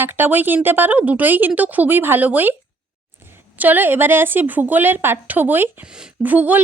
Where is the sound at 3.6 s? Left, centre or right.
Right.